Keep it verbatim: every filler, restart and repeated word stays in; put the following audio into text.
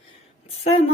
Це.